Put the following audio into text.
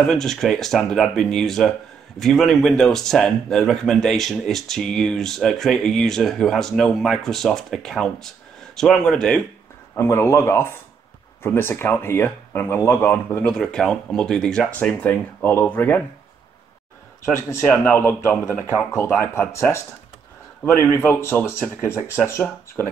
Just create a standard admin user. If you're running Windows 10, the recommendation is to create a user who has no Microsoft account. So what I'm going to do, I'm going to log off from this account here, and I'm going to log on with another account, and we'll do the exact same thing all over again. So as you can see, I'm now logged on with an account called iPad Test. I've already revoked all the certificates, etc. Just going to